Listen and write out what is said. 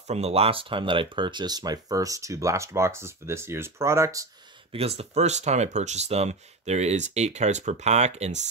From the last time that I purchased my first two blaster boxes for this year's products, because the first time I purchased them, there is 8 cards per pack and